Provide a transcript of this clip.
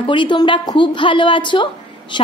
করি তোমরা খুব ভালো আছো।